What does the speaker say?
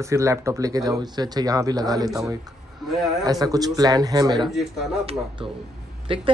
फिर लैपटॉप लेके जाऊँ, इससे अच्छा यहाँ भी लगा लेता हूँ एक। ऐसा कुछ प्लान है मेरा, तो देखते।